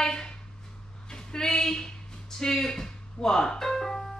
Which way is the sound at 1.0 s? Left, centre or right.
Centre.